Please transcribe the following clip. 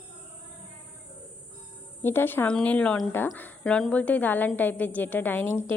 এটা সামনের লনটা, লন বলতে ওই দালান টাইপের যেটা ডাইনিং।